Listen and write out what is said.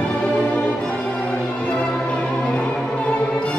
(no speech)